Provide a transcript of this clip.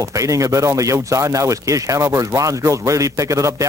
Fading a bit on the outside now is Kish Hanover's Ron's Girls really picking it up down.